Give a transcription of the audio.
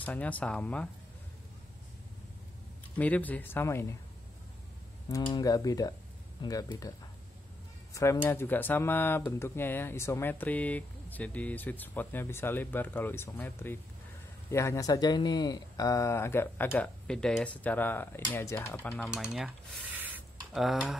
Rasanya sama, mirip sih, sama ini. Nggak beda, nggak beda. Framenya juga sama bentuknya ya, isometrik. Jadi sweet spotnya bisa lebar kalau isometrik. Ya hanya saja ini agak beda ya secara ini aja, apa namanya,